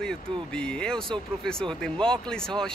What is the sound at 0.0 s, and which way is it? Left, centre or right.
Speech, left.